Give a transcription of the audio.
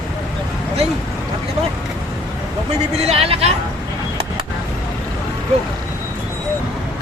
Okay, happy ka ba? Huwag mo ibibili na alak ha! Go!